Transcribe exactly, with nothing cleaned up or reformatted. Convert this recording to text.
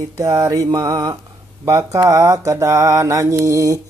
Tarima baka kedananyi.